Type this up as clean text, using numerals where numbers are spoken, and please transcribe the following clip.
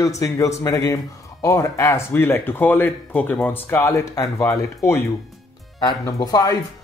Singles metagame, or as we like to call it, Pokemon Scarlet and Violet OU. At number 5,